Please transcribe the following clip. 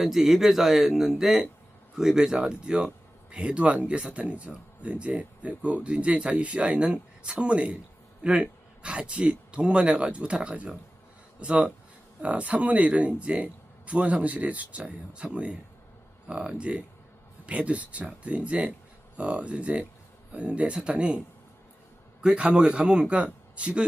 이제 예배자였는데 그 예배자가 드디어 배도한 게 사탄이죠. 그래서 이제 자기 휘하에 있는 3분의 1을 같이 동반해가지고 타락하죠. 그래서 3분의 1은 이제 구원 상실의 숫자예요. 3분의 1. 이제 배도 숫자. 그래서 이제 근데 사탄이 그 감옥에서 감옥입니까? 지금.